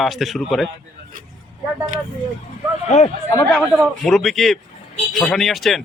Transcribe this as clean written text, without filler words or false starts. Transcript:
আসতে শুরু করে। মুরব্বী কি শশা নিয়ে আসছেন?